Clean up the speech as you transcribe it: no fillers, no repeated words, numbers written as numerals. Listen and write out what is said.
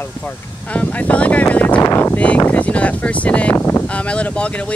Out of the park? I felt like I really had to come up big because, you know, that first inning, I let a ball get away.